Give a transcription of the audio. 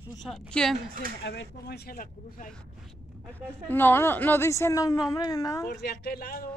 ¿Quién? A ver cómo es la cruz ahí. Acá está. No, no dice no nombre ni nada. Por de aquel lado.